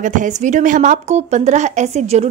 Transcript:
स्वागत है। इस वीडियो में हम आपको 15 ऐसे जरूरी